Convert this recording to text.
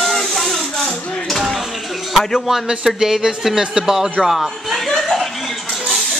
I don't want Mr. Davis to miss the ball drop.